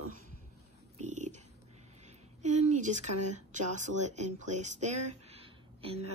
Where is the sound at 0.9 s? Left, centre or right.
Right.